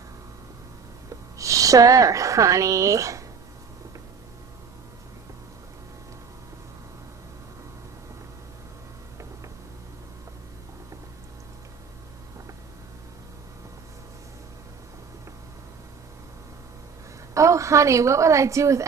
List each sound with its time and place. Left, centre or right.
1.4 s a woman's voice: right
17.3 s a woman's voice: right